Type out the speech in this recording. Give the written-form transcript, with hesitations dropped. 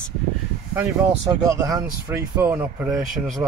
And you've also got the hands-free phone operation as well.